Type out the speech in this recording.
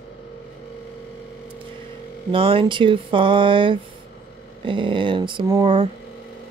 925 and some more.